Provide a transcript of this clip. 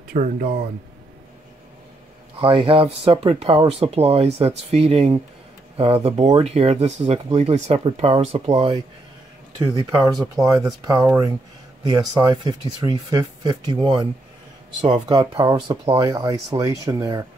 Turned on. I have separate power supplies that's feeding the board here. This is a completely separate power supply to the power supply that's powering the Si5351. So I've got power supply isolation there.